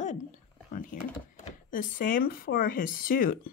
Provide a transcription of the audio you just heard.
On here. The same for his suit.